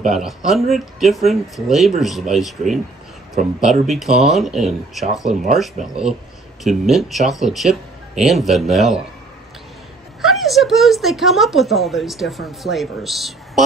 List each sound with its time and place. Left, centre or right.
0.0 s speech: centre
3.4 s speech: right
3.8 s speech: centre
5.8 s speech: right
6.6 s speech: centre
10.2 s speech: centre